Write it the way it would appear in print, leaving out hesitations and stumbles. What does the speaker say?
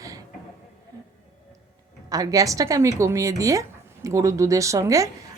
আর গ্যাসটাকে আমি কমিয়ে দিয়ে গরুর দুধের সঙ্গে।